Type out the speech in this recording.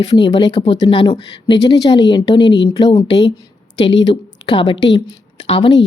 లైఫ్ని ఇవ్వలేకపోతున్నాను. నిజ నిజాలు ఏంటో నేను ఇంట్లో ఉంటే తెలీదు. కాబట్టి అవని.